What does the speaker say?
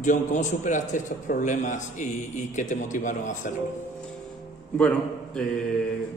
John, ¿cómo superaste estos problemas y qué te motivaron a hacerlo? Bueno,